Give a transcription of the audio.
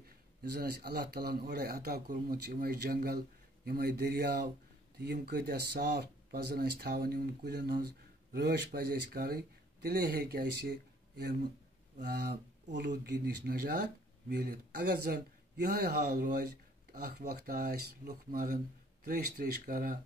یُس زَن اَسہِ اللہ تعالیٰ ہَن اورَے عطا کوٚرمُت چھُ، یِمَے جنگل، یِمَے دٔریاو، تہٕ یِم کۭتیٛاہ صاف پَزَن اَسہِ تھاوٕنۍ، یِمَن کُلٮ۪ن ہٕنٛز رٲچھ پَزِ اَسہِ کَرٕنۍ، تیٚلے ہیٚکہِ اَسہِ اَمہِ اولوٗدگی نِش نجات میٖلِتھ۔ اگر زَن یِہوٚے حال روزِ، تہٕ اَکھ وقت آسہِ لُکھ مَرَن ترٛیشہِ ترٛیشہِ کران۔